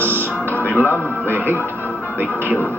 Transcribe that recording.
They love, they hate, they kill.